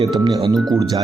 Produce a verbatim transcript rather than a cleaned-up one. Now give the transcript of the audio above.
તમને અનુકૂળ જાય.